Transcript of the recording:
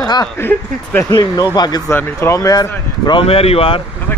Telling no Pakistani. From where? From where you are?